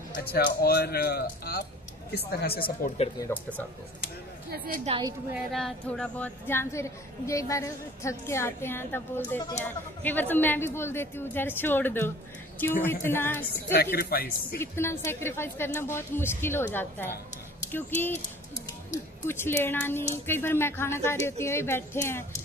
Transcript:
अच्छा, और आप किस तरह से सपोर्ट करती हैं डॉक्टर साहब को? जैसे डाइट वगैरह थोड़ा बहुत, जहाँ फिर कई बार थक के आते हैं तब बोल देते हैं, कई बार तो मैं भी बोल देती हूँ जरा छोड़ दो, क्यों इतना सेक्रीफाइस, इतना सेक्रीफाइस करना बहुत मुश्किल हो जाता है, क्योंकि कुछ लेना नहीं। कई बार मैं खाना खा रही होती हूँ, ये बैठे हैं।